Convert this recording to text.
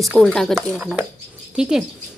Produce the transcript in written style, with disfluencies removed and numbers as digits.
इसको उल्टा करके रखना है, ठीक है।